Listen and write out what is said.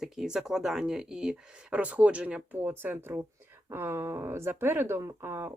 Такі закладання і розходження по центру за передом, а